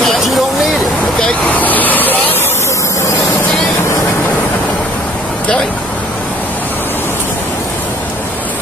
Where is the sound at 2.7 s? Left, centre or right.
Left.